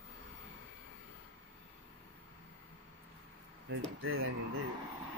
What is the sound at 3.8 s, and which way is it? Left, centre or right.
Speech, right.